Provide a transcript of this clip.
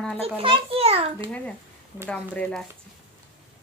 ହେଲା କଲର୍ ଦେଖାଯାଅ, ଗୋଟେ ଅମ୍ବ୍ରେଲା ଆସିଛି।